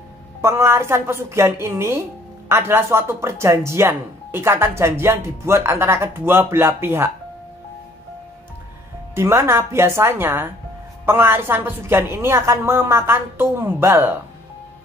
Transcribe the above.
Penglarisan pesugihan ini adalah suatu perjanjian, ikatan janji yang dibuat antara kedua belah pihak. Di mana biasanya penglarisan pesugihan ini akan memakan tumbal.